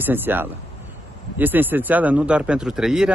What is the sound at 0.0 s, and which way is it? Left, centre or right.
Speech, centre.